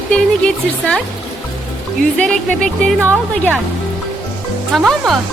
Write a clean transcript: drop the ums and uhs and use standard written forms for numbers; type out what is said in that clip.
Bebeklerini getirsen. Yüzerek bebeklerini al da gel. Tamam mı?